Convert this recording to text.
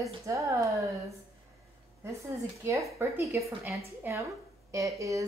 This does. This is a gift, birthday gift from Auntie Em. It is